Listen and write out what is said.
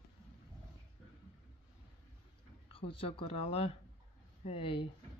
Goed zo, Koralle. Hey.